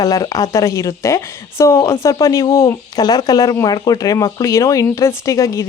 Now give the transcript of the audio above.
Colour ಆ ಥರ ಇರುತ್ತೆ. ಸೊ ಒಂದು ಸ್ವಲ್ಪ ನೀವು ಕಲರ್ ಕಲರ್ ಮಾಡಿಕೊಟ್ರೆ ಮಕ್ಕಳು ಏನೋ ಇಂಟ್ರೆಸ್ಟಿಗಾಗಿ.